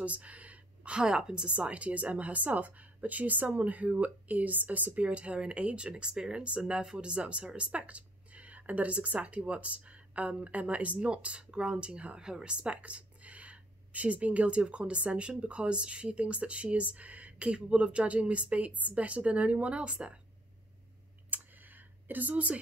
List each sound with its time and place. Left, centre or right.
0.0 s a sound: right
0.9 s a woman's voice: centre
21.3 s computer keyboard: right